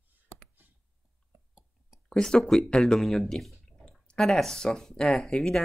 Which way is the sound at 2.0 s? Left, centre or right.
Centre.